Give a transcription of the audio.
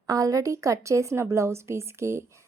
Already cut చేసిన blouse పీస్కి.